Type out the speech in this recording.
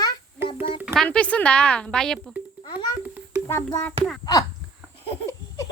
కనిపిస్తుందా? బాయ్ చెప్పు.